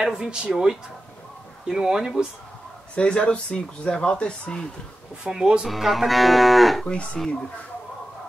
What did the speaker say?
028 e no ônibus 605, José Walter Centro. O famoso Catacor. Conhecido.